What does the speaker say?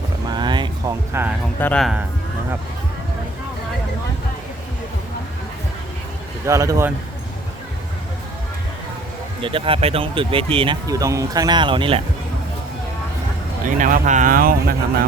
ผลไม้ของขายของตลาดนะครับ สุดยอดแล้วทุกคน เดี๋ยวจะพาไปตรงจุดเวทีนะ อยู่ตรงข้างหน้าเรานี่แหละ อันนี้น้ำมะพร้าวนะครับน้ำ